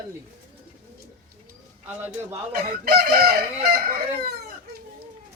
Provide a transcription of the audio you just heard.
আল্লাহ ভালো হাইট নিচ্ছে অনেক উপরে।